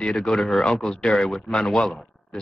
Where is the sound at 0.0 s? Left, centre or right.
Centre.